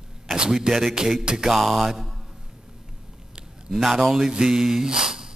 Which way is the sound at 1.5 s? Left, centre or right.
Centre.